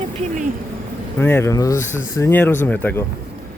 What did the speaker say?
Nie pili. No nie wiem, no nie rozumiem tego.